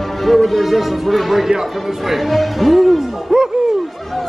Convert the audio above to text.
We're with the resistance. We're going to break you out. Come this way. Woo! Woohoo!